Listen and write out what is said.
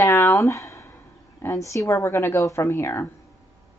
Down and see where we're going to go from here.